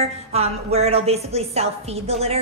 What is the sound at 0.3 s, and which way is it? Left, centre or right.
A woman's voice, centre.